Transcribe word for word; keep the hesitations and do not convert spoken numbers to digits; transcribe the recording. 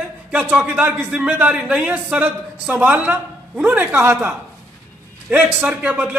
क्या चौकीदार की जिम्मेदारी नहीं है सरहद संभालना? उन्होंने कहा था एक सर के बदले।